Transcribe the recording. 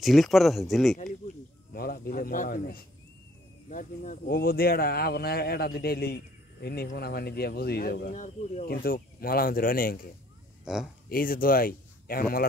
ঝিলিক পড়তেছে, ঝিলিক। মলা বিলে মলা হয় নাই। ও বোধ এটা আপনার এটা দুটাইলেই এমনি ফোনা পানি দিয়ে বুঝিয়ে যাবো, কিন্তু মলা হতে হয় না এনকে। হ্যাঁ, এই যে দোয়াই এখন মলা।